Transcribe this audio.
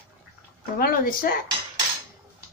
Probalo de sal.